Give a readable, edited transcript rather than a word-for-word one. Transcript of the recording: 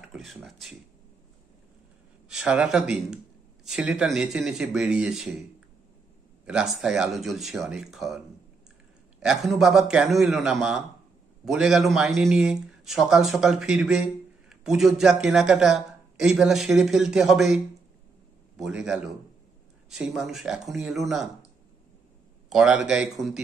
করে শোনাচ্ছি। সারাটা দিন ছেলেটা নেচে নেচে বেরিয়েছে, রাস্তায় আলো জ্বলছে অনেকক্ষণ। এখনো বাবা কেন এলো না মা? বলে গেল মাইনে নিয়ে সকাল সকাল ফিরবে, পুজোর যা কেনাকাটা এই বেলা সেরে ফেলতে হবে। বলে গেল, সেই মানুষ এখনো এলো না। কড়ার গায়ে খুন্তি।